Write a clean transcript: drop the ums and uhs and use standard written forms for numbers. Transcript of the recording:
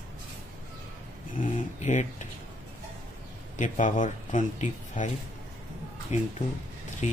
8 के power 25 into 3।